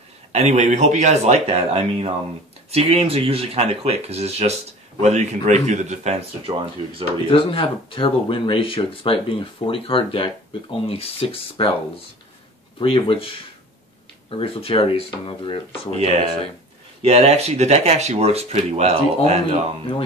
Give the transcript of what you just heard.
Anyway, we hope you guys like that. I mean, Secret Games are usually kind of quick because it's just whether you can break through the defense to draw into Exodia. It doesn't have a terrible win ratio despite being a 40-card deck with only 6 spells, 3 of which are Graceful Charities and another swords, obviously. Yeah, the deck actually works pretty well. The only